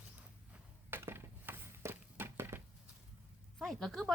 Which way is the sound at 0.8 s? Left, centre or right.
Right.